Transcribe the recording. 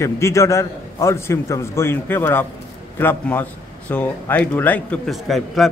Disorder, all symptoms go in favor of Club Moss. So I do like to prescribe Club.